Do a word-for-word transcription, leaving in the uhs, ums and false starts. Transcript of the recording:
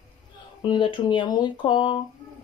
Unaweza tumia mwiko.